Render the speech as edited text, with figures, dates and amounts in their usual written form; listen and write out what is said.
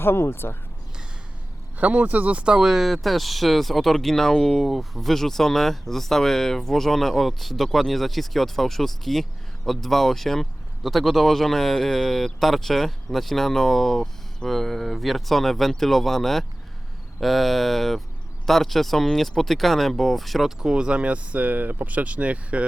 Hamulcach. Hamulce zostały też od oryginału wyrzucone, zostały włożone od dokładnie zaciski od V6, od 2.8. Do tego dołożone tarcze, nacinano, wiercone, wentylowane. Tarcze są niespotykane, bo w środku zamiast poprzecznych